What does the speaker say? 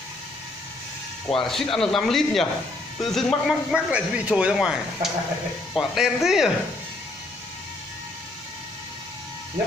Quả suýt ăn được 5 lít nhỉ. Tự dưng mắc mắc mắc lại bị trồi ra ngoài. Quả đen thế nhỉ.